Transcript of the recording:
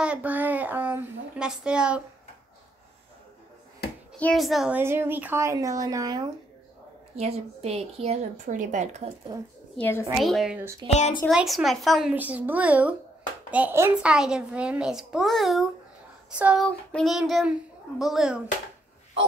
But messed it up. Here's the lizard we caught in the Lanai. He has a pretty bad cut though. He has a few layers of skin. And he likes my phone, which is blue. The inside of him is blue, so we named him Blue.